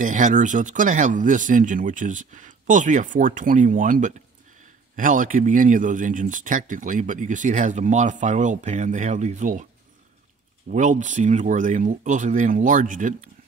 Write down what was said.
Header, so it's going to have this engine, which is supposed to be a 421, but hell, it could be any of those engines technically. But you can see it has the modified oil pan. They have these little weld seams where they looks like they enlarged it.